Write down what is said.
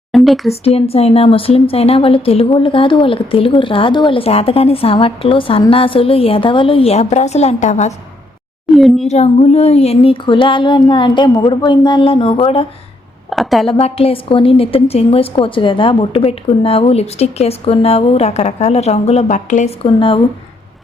అంటే క్రిస్టియన్స్ అయినా ముస్లిమ్స్ అయినా వాళ్ళు తెలుగు వాళ్ళు కాదు, వాళ్ళకి తెలుగు రాదు, వాళ్ళ చేతకాని సమట్లు, సన్నాసులు, ఎదవలు, ఎబ్రాసులు అంటావా? ఎన్ని రంగులు ఎన్ని కులాలు అన్నా అంటే మొగుడు పోయిన దానిలా నువ్వు కూడా ఆ తెల్ల బట్టలు వేసుకొని నెత్తిన చెంగు వేసుకోవచ్చు కదా. బొట్టు పెట్టుకున్నావు, లిప్స్టిక్ వేసుకున్నావు, రకరకాల రంగుల బట్టలు వేసుకున్నావు.